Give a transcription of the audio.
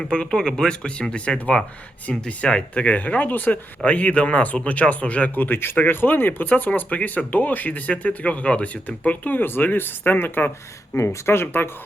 Температура близько 72-73 градуси. AIDA в нас одночасно вже крутить 4 хвилини, і процесор у нас прогрівся до 63 градусів. Температура взагалі системника, ну, скажімо так,